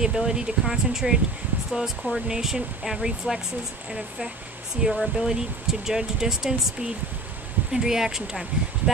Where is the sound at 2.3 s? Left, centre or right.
Centre.